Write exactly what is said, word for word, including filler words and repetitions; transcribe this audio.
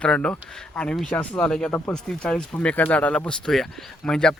मित्रांनो. आणि विषय असं झाला की आता पस्तीस चाळीस फूम एका झाडाला बसतोय, म्हणजे.